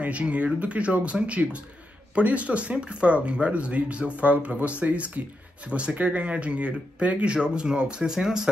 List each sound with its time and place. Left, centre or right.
0.0 s speech: right; by 8.5 s centre